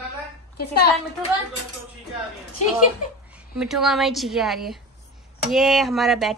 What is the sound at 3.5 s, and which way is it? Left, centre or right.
Child singing, centre.